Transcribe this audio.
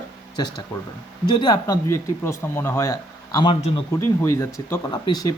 চেষ্টা করবেন। যদি আপনার দুই একটি প্রশ্ন মনে হয় আমার জন্য কঠিন হয়ে যাচ্ছে, তখন আপনি সেই